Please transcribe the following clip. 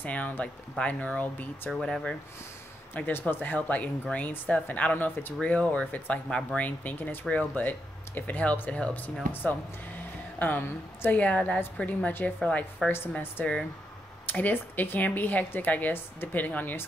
Sound, like binaural beats or whatever. Like they're supposed to help like ingrain stuff, and I don't know if it's real or if it's like my brain thinking it's real, but if it helps, it helps, you know. So yeah, that's pretty much it for like first semester. It can be hectic, I guess, depending on your